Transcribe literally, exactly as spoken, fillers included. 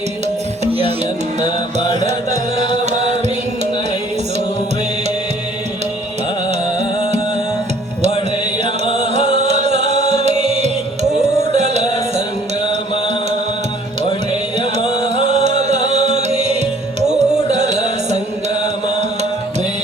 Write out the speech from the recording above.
ಎನ್ನ ಬಡತನವ ಭಿನ್ನೈಸುವೆ. ಆ, ಒಡೆಯ ಮಹಾದಾನಿ ಕೂಡಲ ಸಂಗಮ, ಒಡೆಯ ಮಹಾದಾನಿ ಕೂಡಲ ಸಂಗಮ.